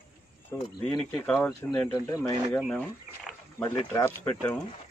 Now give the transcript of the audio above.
So దీనికి కావాల్సింది ఏంటంటే మెయిన్గా మేము మళ్ళీ ట్రాప్స్ పెట్టాము.